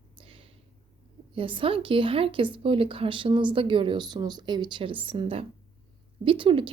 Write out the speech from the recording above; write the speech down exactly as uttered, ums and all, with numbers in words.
Ya sanki herkes böyle karşınızda görüyorsunuz ev içerisinde. Bir türlü